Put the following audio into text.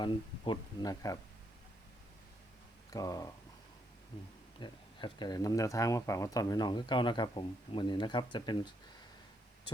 วันพุธนะครับ ก็ แอดก็ได้นำแนวทางมาฝากมาตอนพี่น้องคือเก่านะครับ ผมมื้อนี้นะครับจะเป็น